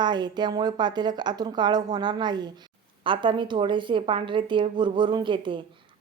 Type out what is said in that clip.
आहे, त्यामुळे पातेलं आतून काळं होणार नाही. आता मी थोडेसे पांढरे तीळ भुरभुरून घेते.